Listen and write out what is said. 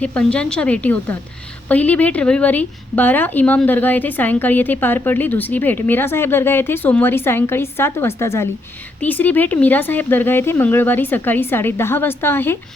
पंजांच्या भेटी होतात. पहिली भेट रविवारी 12 इमाम दर्गा येथे सायंकाळी येथे पार पडली. दुसरी भेट मीरासाहेब दर्गा येथे सोमवारी सायंकाळी 7 वाजता झाली. तिसरी भेट मीरासाहेब दर्गा येथे मंगळवारी सकाळी 10:30 वाजता आहे.